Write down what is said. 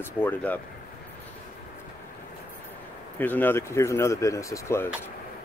It's boarded up. Here's another business that's closed.